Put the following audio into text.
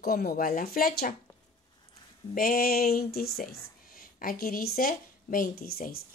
Cómo va la flecha. 26. Aquí dice 26.